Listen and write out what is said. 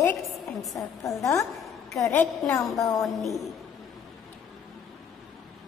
And circle the correct number only.